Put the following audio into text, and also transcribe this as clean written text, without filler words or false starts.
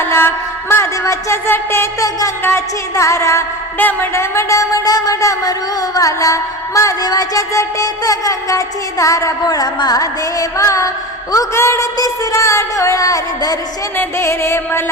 महादेवाच्या जटेत गंगाची धारा, डम डम डम डम डमरूवाला. महादेवाच्या जटेत गंगाची धारा, भोळा महादेवा उघड तिसरा डोळा रे, दर्शन दे रे मला.